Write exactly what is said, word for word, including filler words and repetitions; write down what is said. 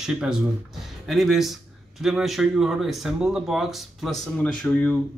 Ship as well. Anyways, today I'm gonna show you how to assemble the box, plus I'm gonna show you.